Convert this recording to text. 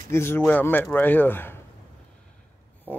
This is where I'm at right here. On